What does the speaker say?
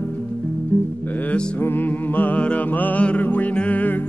Es un mar amargo y negro.